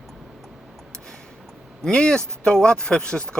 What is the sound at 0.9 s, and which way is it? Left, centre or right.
Speech, centre.